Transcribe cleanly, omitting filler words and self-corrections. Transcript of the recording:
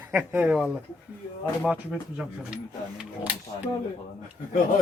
Eyvallah. Hadi mahcup etmeyeceğim seni. 20 tane, 10 tane falan.